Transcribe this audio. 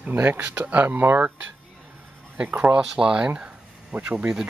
Next, I marked a cross line, which will be the